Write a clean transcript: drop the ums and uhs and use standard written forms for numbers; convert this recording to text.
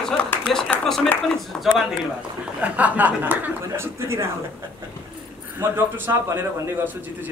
छ, यस एपमा समेत पनि जवान देखिनु भएको छ। भनेपछि त्यति राम्रो। म डाक्टर साहब भनेर भन्ने गर्छु जितुजी।